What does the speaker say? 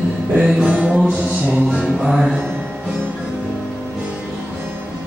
Baby, won't you change your mind?